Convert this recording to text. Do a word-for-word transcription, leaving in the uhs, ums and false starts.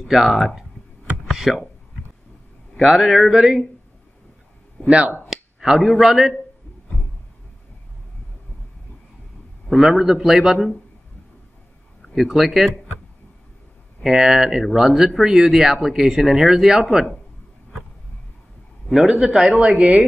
Dot show. Got it, everybody? Now, how do you run it? Remember the play button? You click it and it runs it for you, the application, and here's the output. Notice the title I gave.